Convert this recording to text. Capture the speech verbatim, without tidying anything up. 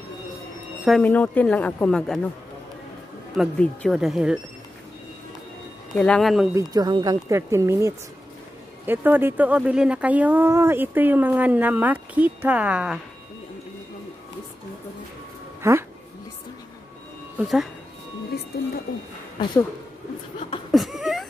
So, minutin lang ako mag ano, mag-video dahil kailangan mag-video hanggang thirteen minutes. Ito, dito, oh, bili na kayo. Ito yung mga namakita. Ha? Unsa? Liston ba oh? Aso.